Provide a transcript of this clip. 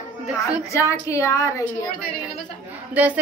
आप जाके आ रही है। छोड़ दे रही है ना बस।